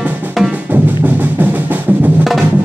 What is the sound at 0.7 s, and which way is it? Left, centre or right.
Music, right.